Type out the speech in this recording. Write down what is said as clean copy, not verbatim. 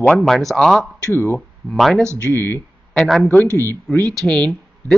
1 minus R2 minus G, and I'm going to retain this.